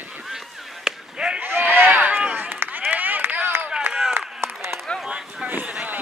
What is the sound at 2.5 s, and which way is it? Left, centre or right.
Run, right.